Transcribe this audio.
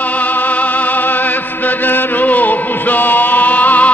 Che.